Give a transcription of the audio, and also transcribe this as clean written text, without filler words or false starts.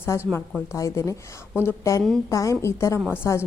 Massage ಮಾಡ್ಕೊಳ್ತಾ ಇದ್ದೇನೆ. ಒಂದು 10 ಟೈಮ್ ಈ ಥರ ಮಸಾಜ್.